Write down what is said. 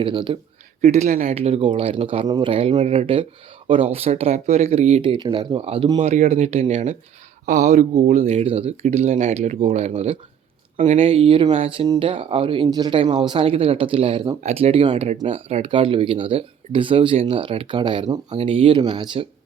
നേടുന്നത്. കിടിലനായിട്ടുള്ളൊരു ഗോളായിരുന്നു. കാരണം Real Madrid ഒരു of side trap വരെ ക്രിയേറ്റ് ചെയ്തിട്ടുണ്ടായിരുന്നു. അതും മറികടന്നിട്ട് തന്നെയാണ് ആ ഒരു ഗോൾ നേടുന്നത്. കിടിലനായിട്ടുള്ളൊരു ഗോളായിരുന്നു അത്. അങ്ങനെ ഈ ഒരു മാച്ചിന്റെ ആ ഒരു ഇഞ്ചുറി ടൈം അവസാനിക്കുന്ന ഘട്ടത്തിലായിരുന്നു അത്ലറ്റിക്കോ മാഡ്രിഡിന് റെഡ് കാർഡ് ലഭിക്കുന്നത്. ഡിസേർവ് ചെയ്യുന്ന റെഡ് കാർഡായിരുന്നു. അങ്ങനെ ഈ ഒരു മാച്ച്.